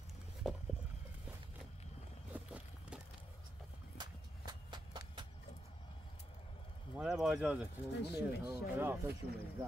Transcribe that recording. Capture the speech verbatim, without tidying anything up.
مالا با اجازه. قربونه ها، خیلی خوش اومدید.